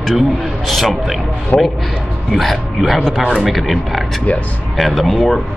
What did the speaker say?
Do something. You have the power to make an impact. Yes. And the more